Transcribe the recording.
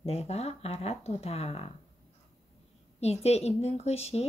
내가 알았도다. 이제 있는 것이